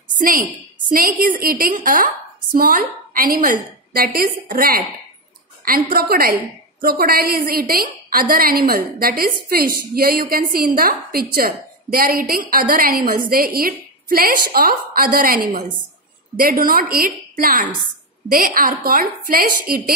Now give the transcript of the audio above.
Snake. Snake is eating a small animal, that is rat. And crocodile. Crocodile is eating other animal, that is fish. Here you can see in the picture, they are eating other animals. They eat flesh of other animals. They do not eat plants. They are called flesh eating.